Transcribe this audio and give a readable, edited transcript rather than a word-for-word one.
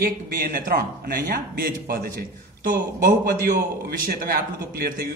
1, 2 અને 3 અને અહીંયા બે જ પદ છે. તો બહુપદીઓ વિશે તમે આટલું તો ક્લિયર થઈ ગયું.